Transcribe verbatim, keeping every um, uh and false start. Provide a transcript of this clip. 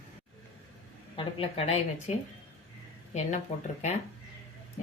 அடுப்பில் கடாய் வச்சு எண்ணெய் போட்டிருக்கேன்.